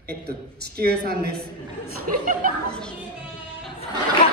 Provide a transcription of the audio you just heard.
地球さんです。